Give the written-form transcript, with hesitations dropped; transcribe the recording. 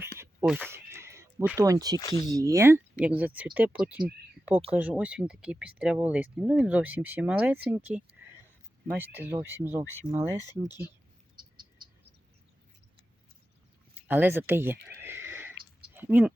Ось бутончики є. Як зацвіте, потім покажу. Ось він такий пістряволисний. Ну, він зовсім ще малесенький. Бачите, зовсім-зовсім малесенький. Але зате є. Він